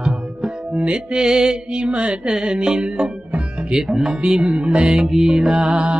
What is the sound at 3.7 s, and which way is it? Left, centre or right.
Speech, centre.